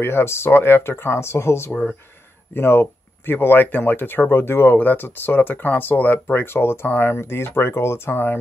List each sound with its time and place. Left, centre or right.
0.0 s speech: left
6.4 s speech: left